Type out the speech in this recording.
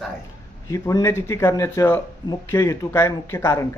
आहे. ही पुण्यतिथी करण्याचं मुख्य हेतू काय, मुख्य कारण काय?